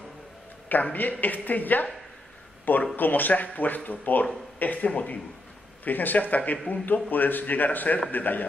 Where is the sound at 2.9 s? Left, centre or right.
Left.